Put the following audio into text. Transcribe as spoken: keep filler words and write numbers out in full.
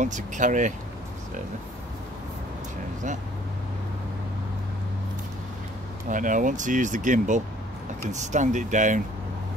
Want to carry, so change that. Right, now I want to use the gimbal. I can stand it down.